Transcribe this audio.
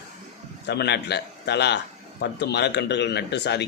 தமிழ்நாட்டில் தலா 10 மரக்கன்றுகள் நட்டு சாதி.